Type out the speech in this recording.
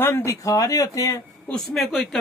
हम दिखा रहे होते हैं उसमें कोई।